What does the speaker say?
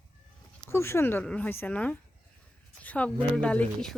খুব সুন্দর হয়েছে না সবগুলো ডালে কি?